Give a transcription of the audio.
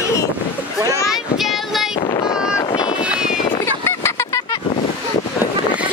I'm just like Mommy.